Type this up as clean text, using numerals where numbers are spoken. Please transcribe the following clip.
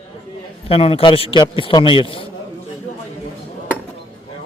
Sen onu karışık yap, biz sonra yeriz.